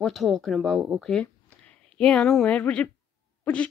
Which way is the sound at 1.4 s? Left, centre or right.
Centre.